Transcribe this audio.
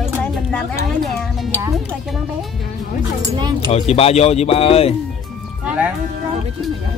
Tại mình làm ăn ở nhà mình giặt nước ra cho nó béo. Rồi chị ba vô, chị ba ơi.